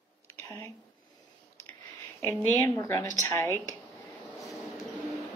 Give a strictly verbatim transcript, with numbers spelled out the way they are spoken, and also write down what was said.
Okay. And then we're gonna take